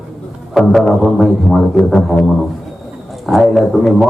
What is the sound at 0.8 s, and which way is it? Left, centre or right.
Music, centre.